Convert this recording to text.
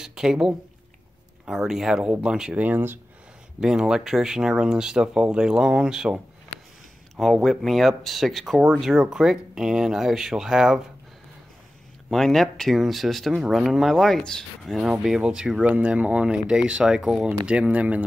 Cable. I already had a whole bunch of ends. Being an electrician, I run this stuff all day long, so I'll whip me up 6 cords real quick, and I shall have my Neptune system running my lights, and I'll be able to run them on a day cycle and dim them in the